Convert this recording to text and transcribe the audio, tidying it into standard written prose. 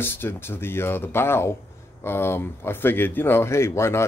Into the bow, I figured, you know, hey, why not